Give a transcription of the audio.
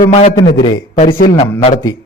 വിമാനത്തിനെതിരെ പരിശീലനം നടത്തി.